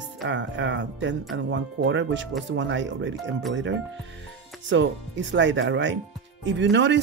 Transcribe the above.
10 1/4, which was the one I already embroidered. So it's like that, right? If you notice,